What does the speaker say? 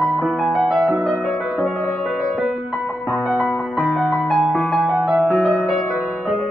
(no speech)